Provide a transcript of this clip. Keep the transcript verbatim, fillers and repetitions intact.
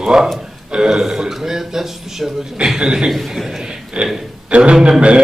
Var. Ee, Fıkraya ters düşer hocam. Efendim.